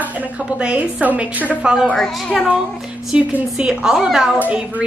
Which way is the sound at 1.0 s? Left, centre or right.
Right.